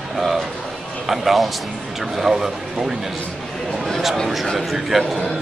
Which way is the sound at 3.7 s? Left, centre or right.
Centre.